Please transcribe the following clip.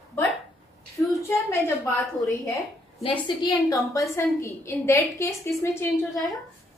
But future में जब बात हो रही है necessity and compulsion की, in that case किस में चेंज हो जाएगा?